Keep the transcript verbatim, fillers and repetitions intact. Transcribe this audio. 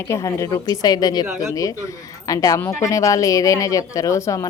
Hundred rupees అయిద్దని చెప్తుంది. అంటే అమ్ముకునే వాళ్ళు ఏదైనా చెప్తారు. సో.